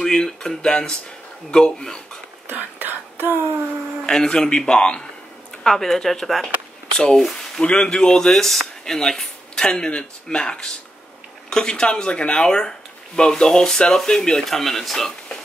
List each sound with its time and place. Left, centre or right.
0.0 s speech: centre
2.4 s whispering: right
4.0 s speech: centre